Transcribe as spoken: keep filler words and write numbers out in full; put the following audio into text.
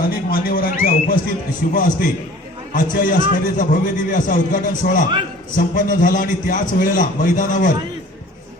अनेक मान्यवरांच्या उपस्थित शुभ हस्ते आजच्या या स्पर्धेचा भव्य दिव्य असा उद्घाटन सोहळा संपन्न झाला आणि त्याच वेळेला मैदानावर.